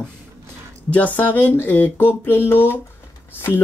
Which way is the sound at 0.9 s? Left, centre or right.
Left.